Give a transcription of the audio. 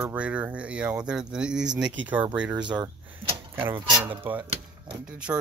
Carburetor, yeah, well, these Nikki carburetors are kind of a pain in the butt. I did charge.